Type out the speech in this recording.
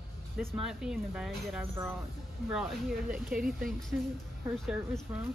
This might be in the bag that I brought here that Katie thinks her shirt was from.